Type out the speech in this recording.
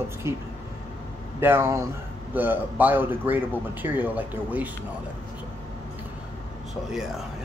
Helps keep down the biodegradable material, like their waste and all that. So yeah.